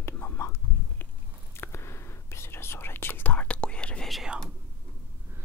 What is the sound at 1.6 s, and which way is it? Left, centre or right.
Whispering, left.